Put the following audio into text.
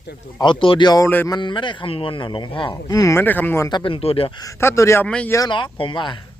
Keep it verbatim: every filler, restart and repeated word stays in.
เอาตัวเดียวเลยมันไม่ได้คำนวณหรอหลวงพ่อ อืมไม่ได้คำนวณถ้าเป็นตัวเดียว ถ้าตัวเดียวไม่เยอะหรอกผมว่า